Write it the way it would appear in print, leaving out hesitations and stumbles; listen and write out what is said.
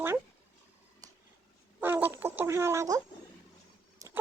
যেন দেখতে একটু ভালো লাগে।